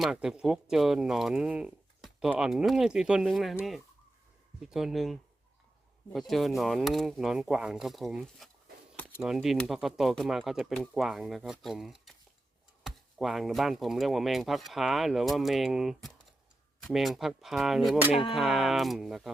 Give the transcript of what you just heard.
มากแต่ฟุกเจอหนอน ตัวอ่อนนึงไงอีกตัวหนึ่งนะแม่ อีกตัวหนึ่ง พอเจอหนอนกวางครับผม หนอนดินพอเขาโตขึ้นมาเขาจะเป็นกวางนะครับผม กวางในบ้านผมเรียกว่าแมงพักพ้าหรือว่าแมงพักพาหรือว่าแมงคามนะครับ